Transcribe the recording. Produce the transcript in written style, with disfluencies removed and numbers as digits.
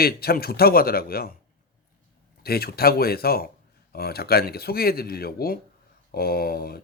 참 좋다고 하더라고요. 되게 좋다고 해서 잠깐 이렇게 소개해 드리려고.